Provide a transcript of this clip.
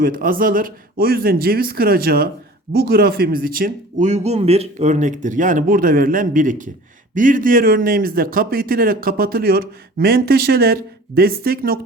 Kuvvet azalır. O yüzden ceviz kıracağı bu grafiğimiz için uygun bir örnektir. Yani burada verilen 1-2. Bir diğer örneğimizde kapı itilerek kapatılıyor. Menteşeler destek